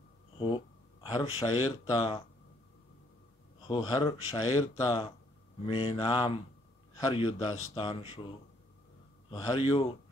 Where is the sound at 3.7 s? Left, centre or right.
Centre.